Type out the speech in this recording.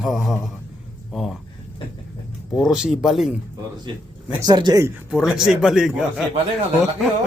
Oh. Puro si Baling. Puro si. Sir Jay, puro lang si Baling. Puro si Baling, ang lalaki oh.